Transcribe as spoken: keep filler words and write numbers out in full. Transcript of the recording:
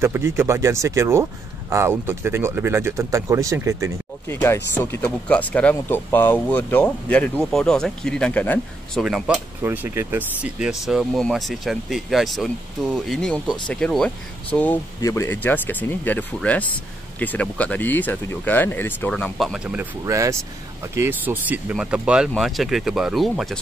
Kita pergi ke bahagian second row uh, untuk kita tengok lebih lanjut tentang condition kereta ni. Okay guys, so kita buka sekarang untuk power door. Dia ada dua power doors eh, kiri dan kanan. So boleh nampak condition kereta, seat dia semua masih cantik guys. Untuk ini untuk second row eh. So dia boleh adjust kat sini, dia ada footrest. Okay, saya dah buka tadi, saya dah tunjukkan. At least korang nampak macam mana footrest. Okay, so seat memang tebal macam kereta baru, macam.